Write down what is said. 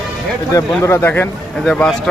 এই যে বন্ধুরা দেখেন, এই যে বাসটা।